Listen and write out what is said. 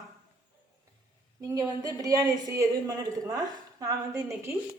நீங்கள் வந்து பிரியாணி அரிசி எது வேணுமாலும் எடுத்துக்கலாம். நான் வந்து இன்றைக்கி